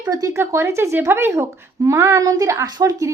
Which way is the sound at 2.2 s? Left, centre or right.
Right.